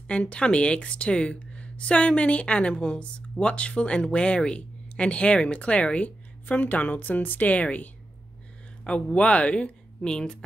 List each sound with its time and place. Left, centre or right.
0.1 s a woman's voice: left